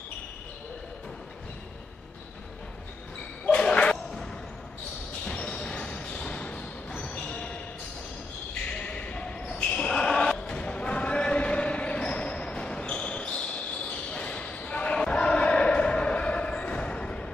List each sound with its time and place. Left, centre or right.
3.4 s ping: centre
5.3 s basketball bounce: left
8.8 s basketball bounce: left